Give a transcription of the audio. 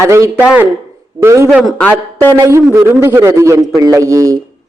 அதைத்தான் தெய்வம் அத்தனையும் விரும்புகிறது என் பிள்ளையே.